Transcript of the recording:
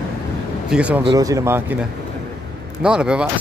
Figa, sono veloci le macchine. No, l'aveva.